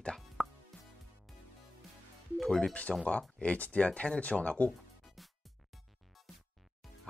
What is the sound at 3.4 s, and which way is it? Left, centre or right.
Speech, left.